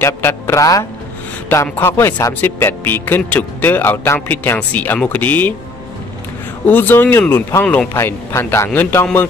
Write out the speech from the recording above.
တႅပ်းတတ်းတြႃး တၢမ်ႇၶွၵ်ႈဝႆႉ 38 ပီ ၶိုၼ်းထုၵ်ႇတိူဝ်းဢဝ်တၢင်းၽိတ်းထႅင်ႈ သီႇဢမူႉၶတီႇ။ ဢူးၸူဝ်းယုၼ်ႉလုၼ်ႇ ၽွင်းလူင်ၽၢႆႇၽၼ်ႇတႃႇငိုၼ်းတွင်းမိူင်း